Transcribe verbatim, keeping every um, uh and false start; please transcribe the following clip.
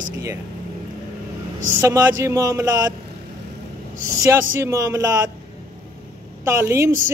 किए हैं। समाजी मामलात, सियासी मामलात, तालीम से।